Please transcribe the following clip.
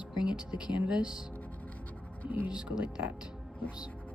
Bring it to the canvas. You just go like that. Oops.